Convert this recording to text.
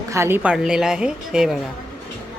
खाली पाडलेला आहे. हे बघा.